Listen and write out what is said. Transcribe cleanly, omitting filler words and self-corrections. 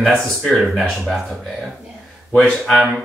And that's the spirit of National Bathtub Day. Yeah. Which I'm